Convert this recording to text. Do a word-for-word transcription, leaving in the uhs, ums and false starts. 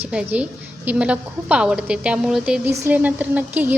भाजी ही मला खूप आवडते, त्यामुळं ते दिसले ना तर नक्की घेऊन.